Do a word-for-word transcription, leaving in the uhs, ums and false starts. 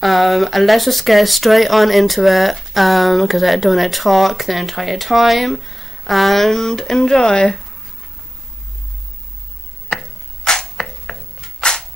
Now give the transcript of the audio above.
Um, and let's just get straight on into it, um, because I don't want to talk the entire time, and enjoy.